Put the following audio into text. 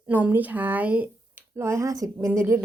นมนี่ใช้ 150 มิลลิลิตร